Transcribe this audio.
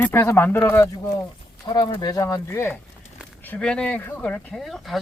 조립해서 만들어가지고 사람을 매장한 뒤에 주변의 흙을 계속.